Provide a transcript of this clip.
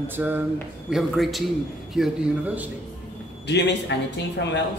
And we have a great team here at the university. Do you miss anything from Wales?